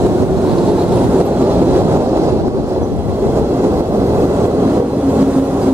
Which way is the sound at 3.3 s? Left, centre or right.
Right.